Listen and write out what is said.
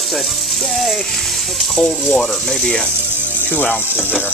Just a dash of cold water, maybe 2 ounces there.